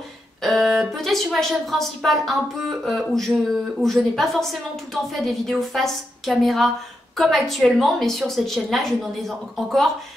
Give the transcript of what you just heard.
Peut-être sur ma chaîne principale un peu où je n'ai pas forcément tout le temps fait des vidéos face caméra comme actuellement, mais sur cette chaîne-là je n'en ai encore.